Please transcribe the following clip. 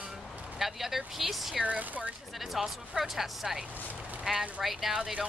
Now the other piece here, of course, is that it's also a protest site. And right now they don't